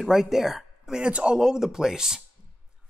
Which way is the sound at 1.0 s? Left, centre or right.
Right.